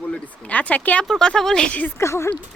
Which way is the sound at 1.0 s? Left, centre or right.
Centre.